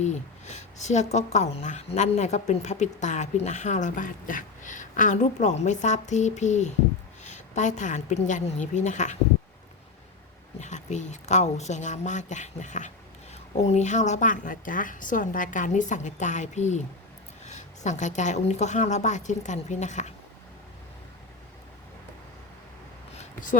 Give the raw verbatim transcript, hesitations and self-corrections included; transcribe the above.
เชือกก็เก่านะด้านในก็เป็นพระปิดตาพี่นะห้าร้อยบาทจ้ะอ่ารูปหล่อไม่ทราบที่พี่ ใต้ฐานเป็นยันอย่างนี้พี่นะคะ นะคะพี่เก่าสวยงามมากจ้ะนะคะ องค์นี้ห้าร้อยบาทนะจ๊ะส่วนรายการนี้สังกระจายพี่ สังกระจายองค์นี้ก็ห้าร้อยบาทเช่นกันพี่นะคะ